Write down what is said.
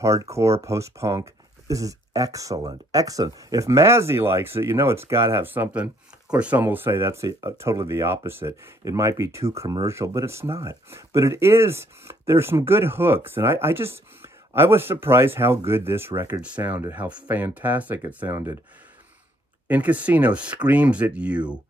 Hardcore, post-punk. This is excellent, excellent. If Mazzy likes it, you know it's got to have something. Of course, some will say that's totally the opposite. It might be too commercial, but it's not. But it is, there's some good hooks. And I was surprised how good this record sounded, how fantastic it sounded. In Casino screams at you.